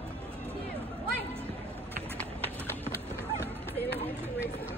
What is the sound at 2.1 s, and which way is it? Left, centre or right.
Clip-clop, centre.